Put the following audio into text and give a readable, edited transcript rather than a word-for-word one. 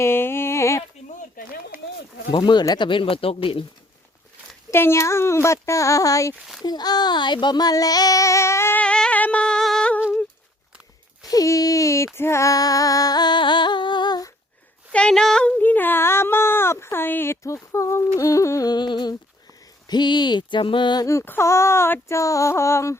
บ สิมืดก็ยังบ่มืด บ่มืดแล้ว ตะเว็นบ่ตกดิน แต่ยังบ่ตาย ถึงอ้ายบ่มาแลมอง พี่จ๋า ใจน้องที่นามอบให้ทุกห้อง พี่จะเมินขอจอง